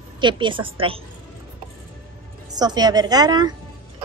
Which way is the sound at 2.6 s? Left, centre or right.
Centre.